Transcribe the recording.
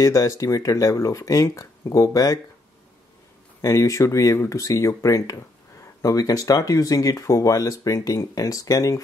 The estimated level of ink, go back, and you should be able to see your printer. Now we can start using it for wireless printing and scanning.